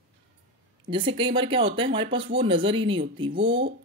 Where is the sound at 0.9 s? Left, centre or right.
Centre.